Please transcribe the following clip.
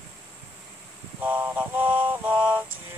La la la la.